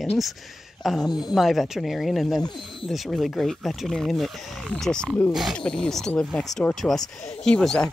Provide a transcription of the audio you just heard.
My veterinarian, and then this really great veterinarian that just moved, but he used to live next door to us. He was